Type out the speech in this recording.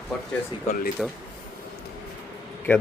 Purchase કરી લીધો. કે.